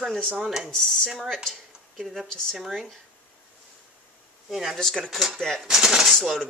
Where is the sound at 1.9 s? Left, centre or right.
Centre.